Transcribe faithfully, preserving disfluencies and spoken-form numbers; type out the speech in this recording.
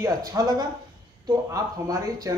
अच्छा लगा तो आप हमारे चैनल।